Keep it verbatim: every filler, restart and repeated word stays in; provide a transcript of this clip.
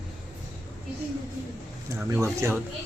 आम्ही वरती आहोत.